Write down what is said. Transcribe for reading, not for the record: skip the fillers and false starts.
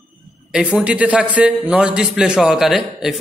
এই ফোনটিতে থাকছে নচ ডিসপ্লে সহকারে। এই।